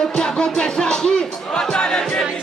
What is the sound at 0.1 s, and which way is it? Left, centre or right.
Music, left.